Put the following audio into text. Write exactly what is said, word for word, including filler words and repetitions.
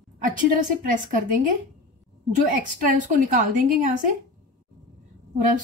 अच्छी तरह से प्रेस कर देंगे, जो एक्स्ट्रा है उसको निकाल देंगे यहाँ से। और अब।